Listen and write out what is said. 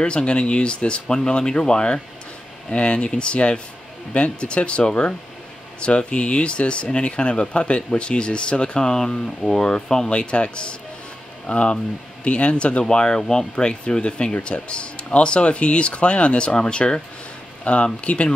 I'm going to use this 1mm wire, and you can see I've bent the tips over. So if you use this in any kind of a puppet which uses silicone or foam latex, the ends of the wire won't break through the fingertips. Also, if you use clay on this armature, keep in